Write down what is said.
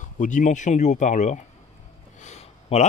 Aux dimensions du haut-parleur. Voilà.